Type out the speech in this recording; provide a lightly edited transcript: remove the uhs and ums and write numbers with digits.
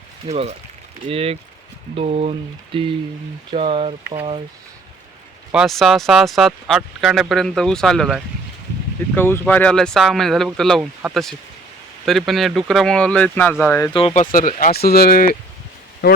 हे बघा, 1, 2, 3, 4, 5, 5, 6, 6, 7, 8 कांड्यापर्यंत ऊस आलेला आहे. इतका ऊस भारी आला आहे. 6 महिने झाले फक्त लावून हाताशी, तरी पण या डुकरामुळं लयच नाश झाला आहे जवळपास. सर, असं जर.